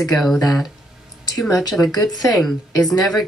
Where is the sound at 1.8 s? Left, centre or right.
Left.